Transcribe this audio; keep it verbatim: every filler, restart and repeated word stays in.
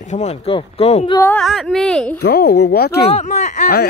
Come on, go, go. Blow at me. Go, we're walking. Blow my at I,